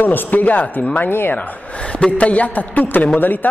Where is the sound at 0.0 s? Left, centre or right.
Left.